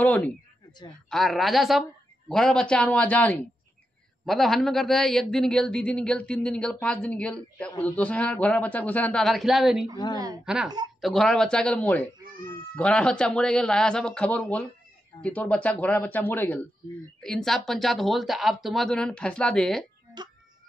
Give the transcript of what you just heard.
नी। अच्छा। आर राजा साहब घोड़ार बच्चा आनवा जानी। मतलब हनमें करते है, एक दिन गेल, 2 दिन गेल, 3 दिन गेल, 5 दिन गेल, तो दोसर घोड़ार बच्चा दोसर आधार खिलावे नी, है ना? तो घोड़ार बच्चा गेल मोरे, घोड़ार बच्चा मोरे गेल। राजा साहब खबर होल कि तोर बच्चा, घोड़ार बच्चा मोरे गेल। तो इंसाफ पंचायत होल, तो अब तुम्हारा दोनों फैसला दे।